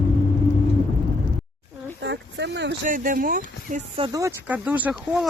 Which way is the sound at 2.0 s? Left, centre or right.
Right.